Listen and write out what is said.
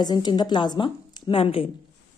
Present in the plasma membrane.